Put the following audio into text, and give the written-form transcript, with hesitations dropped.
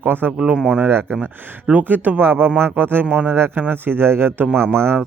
কথাগুলো মনে রাখে না। লোকে তো বাবা মার কথাই মনে রাখে না, সে জায়গায় তো মামার।